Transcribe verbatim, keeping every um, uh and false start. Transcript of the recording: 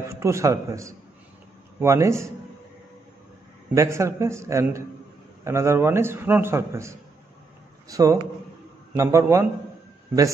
Two surface. One is back surface and another one is front surface. So number one, base.